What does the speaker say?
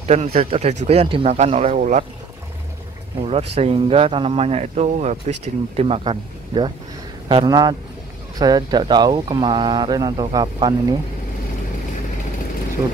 Dan ada juga yang dimakan oleh ulat sehingga tanamannya itu habis dimakan ya. Karena saya tidak tahu kemarin atau kapan ini.